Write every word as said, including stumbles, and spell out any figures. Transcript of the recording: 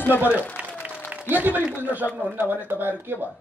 पर्यो। यति पनि बुझ्न सक्नुहुन्न भने तपाईँहरू के भयो?